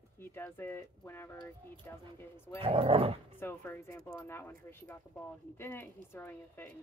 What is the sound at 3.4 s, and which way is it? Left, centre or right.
Speech, centre.